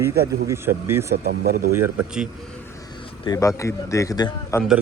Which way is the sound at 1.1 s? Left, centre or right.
Right.